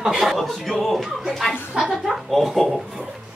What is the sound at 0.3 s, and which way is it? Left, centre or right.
Speech, centre.